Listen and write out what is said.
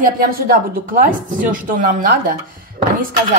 Я прямо сюда буду класть все, что нам надо. Они сказали.